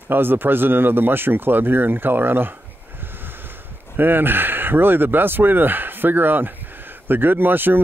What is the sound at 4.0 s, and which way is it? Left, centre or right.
Speech, right.